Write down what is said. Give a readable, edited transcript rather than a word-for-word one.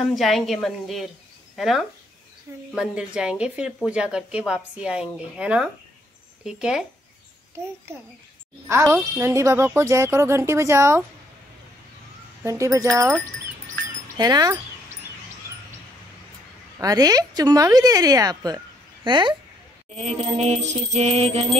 हम जाएंगे मंदिर, है ना? मंदिर जाएंगे, फिर पूजा करके वापसी आएंगे, है ना? ठीक है, ठीक है। आओ नंदी बाबा को जय करो, घंटी बजाओ, घंटी बजाओ, है ना? अरे चुम्मा भी दे रहे आप, हैं? जय गणेश जय गणेश।